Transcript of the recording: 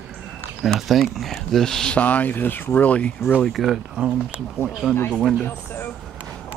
And I think this side is really, really good. Some points under the window.